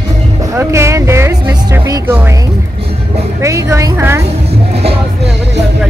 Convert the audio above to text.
Okay, and there's Mr. B going. Where are you going, hon?